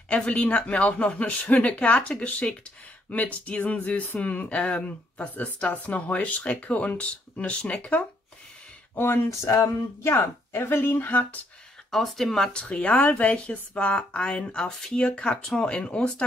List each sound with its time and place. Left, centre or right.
0.1 s speech: left
8.9 s speech: left
9.3 s speech: left
10.1 s speech: left
11.9 s speech: centre
12.8 s speech: left; by 15.0 s centre
15.0 s speech: left